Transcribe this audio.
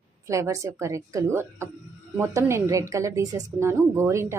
Flowers యొక్క రెక్కలు మొత్తం నేను రెడ్ కలర్ తీసేసుకున్నాను. గోరింట.